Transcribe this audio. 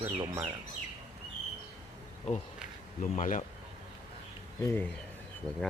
พื่อนลมมาแล้ว โอ้ ลมมาแล้ว นี่สวยงาม